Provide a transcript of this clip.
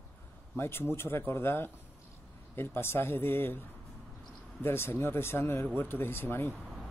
Me ha hecho mucho recordar el pasaje del Señor rezando en el huerto de Getsemaní.